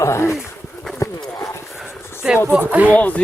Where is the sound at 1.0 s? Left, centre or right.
Left.